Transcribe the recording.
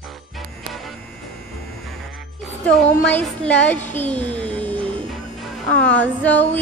Stole my slushie. Aw, Zoe.